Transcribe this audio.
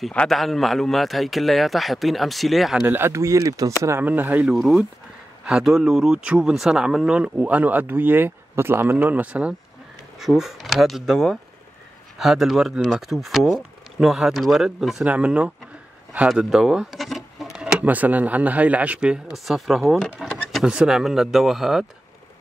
عدا عن المعلومات هاي كلياتها حاطين أمثلة عن الأدوية اللي بتنصنع منها هاي الورود. هدول الورود شو بنصنع منهم وأنو أدوية بيطلع منهم. مثلا شوف هذا الدواء، هذا الورد المكتوب فوق، نوع هذا الورد بنصنع منه هذا الدواء. مثلا عنا هاي العشبة الصفرة هون بنصنع منها الدواء هذا.